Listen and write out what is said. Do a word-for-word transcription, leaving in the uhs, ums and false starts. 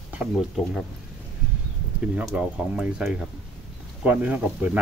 พันโดยตรงครับ ทีนี้เราก็เอาของไม้ใส่ครับ ก่อนอื่นเราก็เปิดน้ำ